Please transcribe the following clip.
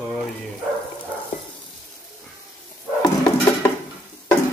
और ये।